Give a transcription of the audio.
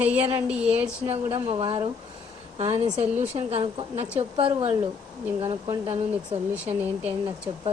చెయ్యనండి. ఏడ్చినా కూడా మా వారు ఆయన సొల్యూషన్ నాకు చెప్పారు వాళ్ళు, నేను కనుక్కుంటాను నీకు సొల్యూషన్ ఏంటి అని నాకు చెప్పారు.